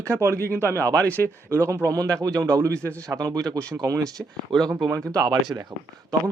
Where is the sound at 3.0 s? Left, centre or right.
Right.